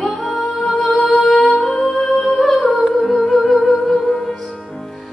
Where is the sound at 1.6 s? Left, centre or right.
Centre.